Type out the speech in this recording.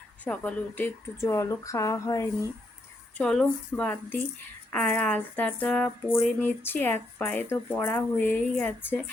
সকালে উঠে একটু জলও খাওয়া হয়নি। চলো বাদ দিই। আর আলতাটা পরে নিচ্ছি, এক পায়ে তো পরা হয়েই গেছে।